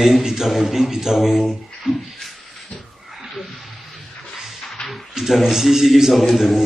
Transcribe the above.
A, 비타민 B, 비타민 C, 식이섬유 등이.